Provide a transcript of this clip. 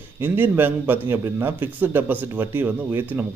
Indian bank பார்த்தீங்க அப்படின்னா fixed deposit வட்டியை வந்து உயர்த்தி நமக்கு.